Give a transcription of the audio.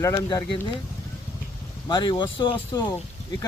వెళ్ళడం జరిగింది. మరి వస్తూ వస్తూ ఇక్కడ.